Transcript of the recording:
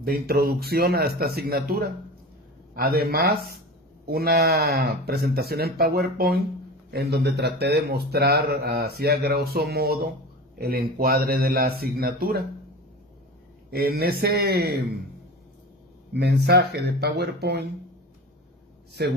De introducción a esta asignatura. Además, una presentación en PowerPoint en donde traté de mostrar así a grosso modo el encuadre de la asignatura. En ese mensaje de PowerPoint,